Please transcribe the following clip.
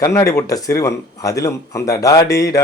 கண்ணாடி போட்ட சிறுவன், அதிலும் அந்த டாடி.